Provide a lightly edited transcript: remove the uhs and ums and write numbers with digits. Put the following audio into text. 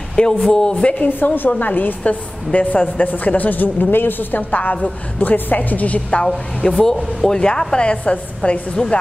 Eu vou ver quem são os jornalistas dessas redações do meio sustentável, do Reset Digital. Eu vou olhar para esses lugares.